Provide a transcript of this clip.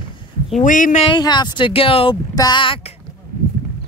We may have to go back.